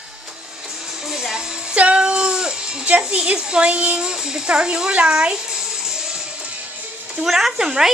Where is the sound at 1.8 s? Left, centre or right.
Right.